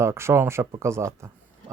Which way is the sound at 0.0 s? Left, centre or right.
Right.